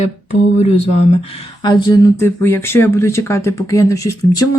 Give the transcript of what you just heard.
Поговорю з вами. Адже, ну, типу, якщо я буду чекати, поки я навчусь там чому.